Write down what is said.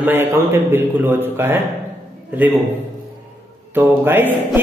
My account है बिल्कुल हो चुका है रिमूव। तो गाइस।